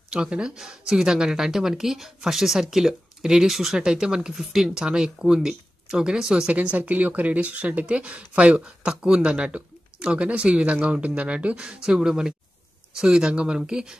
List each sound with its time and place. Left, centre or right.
0.1 s speech: centre
6.5 s speech: right